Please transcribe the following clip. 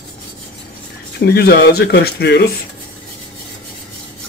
Şimdi güzelce karıştırıyoruz.